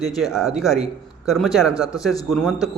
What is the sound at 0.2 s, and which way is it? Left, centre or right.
A man's voice, centre.